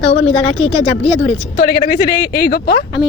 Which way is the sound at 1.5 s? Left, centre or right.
Left.